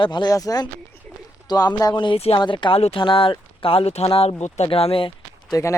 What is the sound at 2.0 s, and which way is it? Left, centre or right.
Speech, left.